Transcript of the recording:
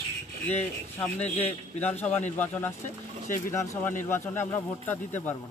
যে সামনে যে বিধানসভা নির্বাচন আসছে, সেই বিধানসভা নির্বাচনে আমরা ভোটটা দিতে পারবো না।